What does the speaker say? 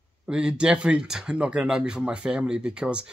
You're definitely not going to know me from my family because